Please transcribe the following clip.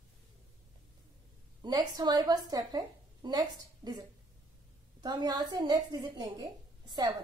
Next हमारे पास step है next digit, तो हम यहां से नेक्स्ट डिजिट लेंगे 7।